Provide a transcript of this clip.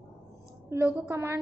Logo command.